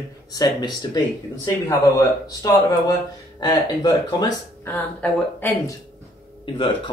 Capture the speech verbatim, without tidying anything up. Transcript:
Said Mister B. You can see we have our start of our uh, inverted commas and our end inverted commas.